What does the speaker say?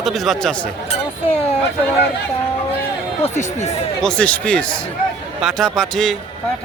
কত পিস বাচ্চা আছে? 25 পিস। 25 পিস। পাঠা পাঠি?